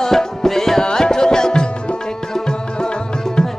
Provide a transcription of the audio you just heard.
وے آ ڈھولا جھوٹے کھاواں۔